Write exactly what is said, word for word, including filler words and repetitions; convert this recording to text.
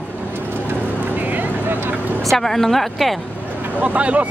下边弄个盖。